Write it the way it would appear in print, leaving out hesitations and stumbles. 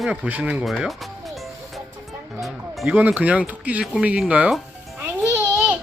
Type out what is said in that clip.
꾸며 보시는 거예요? 네, 이거 잠깐 아, 이거는 그냥 토끼집 꾸미기인가요? 아니.